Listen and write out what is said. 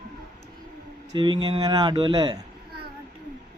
ചെവി ഇങ്ങനെ ആടും അല്ലേ?